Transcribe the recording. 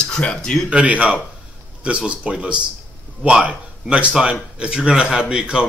Crap, dude. Anyhow, this was pointless. Why? Next time, if you're gonna have me come